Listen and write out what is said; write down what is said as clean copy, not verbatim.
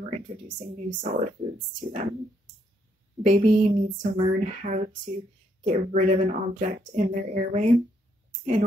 We're introducing new solid foods to them. Baby needs to learn how to get rid of an object in their airway in